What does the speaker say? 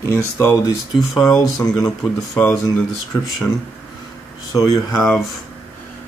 Install these two files. I'm gonna put the files in the description so you have